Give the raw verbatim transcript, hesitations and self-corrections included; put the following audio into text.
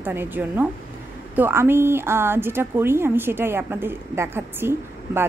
সন্তানের জন্য। তো আমি যেটা করি আমি সেটাই আপনাদের দেখাচ্ছি বা।